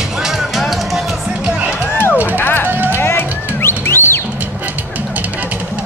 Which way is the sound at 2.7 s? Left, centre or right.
Right.